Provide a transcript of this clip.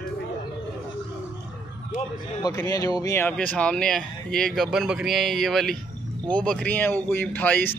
बकरियां जो भी हैं आपके सामने हैं, ये गब्बन बकरियां हैं, ये वाली वो बकरियां हैं, वो कोई 28।